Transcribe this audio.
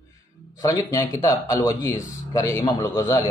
Selanjutnya kitab Al-Wajiz karya Imam Al-Ghazali.